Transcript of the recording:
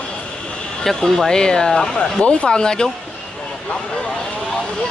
Chắc cũng phải 4 phân hả chú?